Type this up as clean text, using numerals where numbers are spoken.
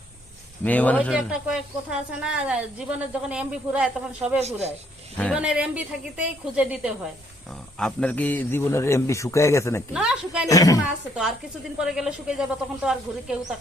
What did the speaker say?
মেয়ে মানুষের ওই যে একটা কয়েক কথা আছে না, জীবনের যখন এমবি ফুরায় তখন সবে ফুরায়। জীবনের এমবি থাকিতেই খুঁজে দিতে হয়। আপনার কি জীবনের এমবি শুকায় গেছে নাকি? না, শুকায়নি, এখন আছে তো, আর কিছুদিন পরে গেলে শুকিয়ে যাবে, তখন তো আর ঘুরে কেউ।